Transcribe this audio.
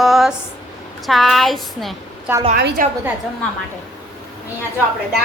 રસ, છાશ ને. ચાલો, આવી જાઓ બધા જમવા માટે. અહીંયા જો આપણે.